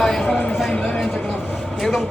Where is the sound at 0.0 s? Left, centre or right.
Centre.